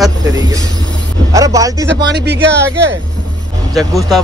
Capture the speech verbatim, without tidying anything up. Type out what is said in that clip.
तेरी के। अरे बाल्टी से पानी पी के आया के? जग्गू।